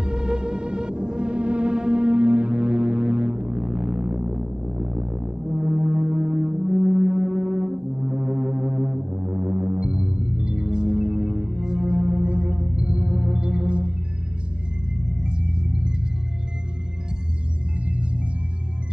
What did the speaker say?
(no speech)